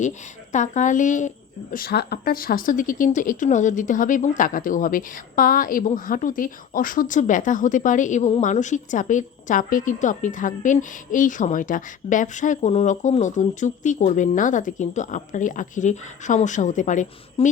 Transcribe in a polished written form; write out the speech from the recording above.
তাকালে আপনার স্বাস্থ্যের দিকে কিন্তু একটু নজর দিতে হবে এবং তাকাতেও হবে। পা এবং হাঁটুতে অসহ্য ব্যথা হতে পারে এবং মানসিক চাপে কিন্তু আপনি থাকবেন এই সময়টা। ব্যবসায় কোনো রকম নতুন চুক্তি করবেন না, তাতে কিন্তু আপনারই আখিরে সমস্যা হতে পারে।